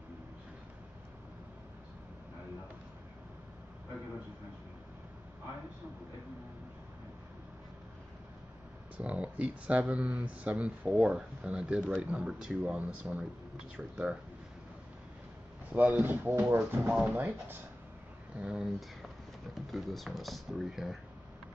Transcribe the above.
I love French. Okay, lots of French. I assembled every language French. So 8, 7, 7, 4. And I did write number 2 on this one, right, just right there. So that is for tomorrow night. And we'll do this one as 3 here.